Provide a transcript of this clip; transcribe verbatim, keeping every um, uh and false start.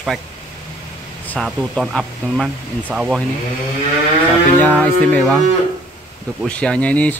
Spek satu ton up teman-teman, insya Allah ini sapinya istimewa. Untuk usianya ini.